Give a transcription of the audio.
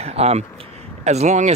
As long as